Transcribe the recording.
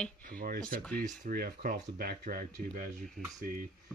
I've already set these three. I've cut off the back drag tube, as you can see.